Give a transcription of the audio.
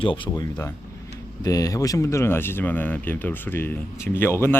없어 보입니다. 근데 해보신 분들은 아시지만은 BMW 수리 지금 이게 어긋나.